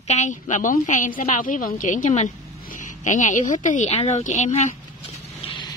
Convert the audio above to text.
Cây và 4 cây em sẽ bao phí vận chuyển cho mình. Cả nhà yêu thích thì alo cho em ha.